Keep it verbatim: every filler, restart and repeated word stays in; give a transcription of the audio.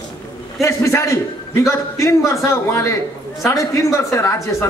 त्यस पछाडि विगत तीन वर्ष उहाँले साढे तीन वर्ष राज्य।